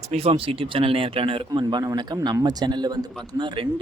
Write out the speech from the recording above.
Lakshmi forms YouTube channel நேயர்கள் அனைவருக்கும் அன்பான வணக்கம். நம்ம சேனலில் வந்து பார்த்தோம்னா ரெண்டு